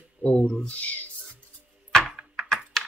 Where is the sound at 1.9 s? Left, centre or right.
Centre.